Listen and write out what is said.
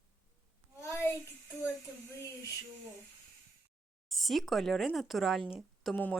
Ой, тут вийшов. Всі кольори натуральні, тому можна.